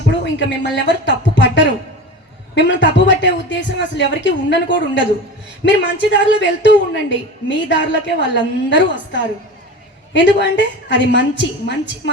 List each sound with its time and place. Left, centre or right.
0.1 s a woman's voice: left